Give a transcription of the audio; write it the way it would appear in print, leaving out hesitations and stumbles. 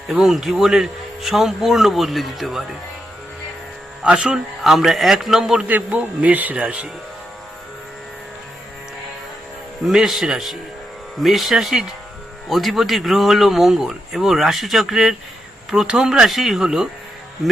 এবং জীবনের সম্পূর্ণ বদলে দিতে পারে। আসুন আমরা 1 নম্বর দেখব মেষ রাশি। মেষ রাশির অধিপতি গ্রহ হল মঙ্গল এবং রাশিচক্রের প্রথম রাশি হল।